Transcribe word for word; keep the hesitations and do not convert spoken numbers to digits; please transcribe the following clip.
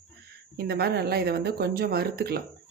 இந்த மாதிரி நல்லா இதை வந்து கொஞ்சம் வறுத்துக்கலாம்.